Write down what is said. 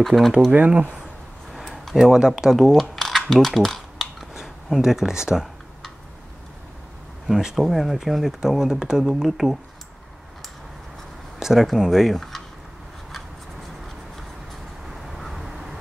Que eu não estou vendo é o adaptador Bluetooth. Onde é que ele está? Não estou vendo aqui onde é que está o adaptador Bluetooth. Será que não veio?